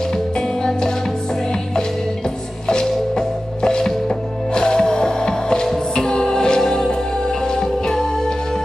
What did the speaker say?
To my town of strangers.